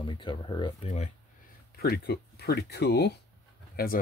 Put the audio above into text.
Let me cover her up anyway. Pretty cool. Pretty cool. As I